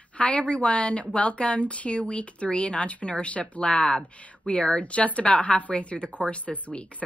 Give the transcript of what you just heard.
Hi everyone, welcome to week 3 in Entrepreneurship Lab. We are just about halfway through the course this week. So